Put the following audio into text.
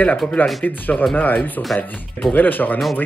La popularité du Corona a eu sur ta vie. Pour vrai, le Corona, on dirait